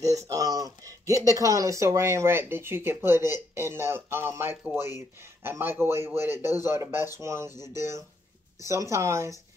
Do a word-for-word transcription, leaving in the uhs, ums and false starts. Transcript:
This um, get the kind of saran wrap that you can put it in the uh, microwave and microwave with it. Those are the best ones to do. Sometimes.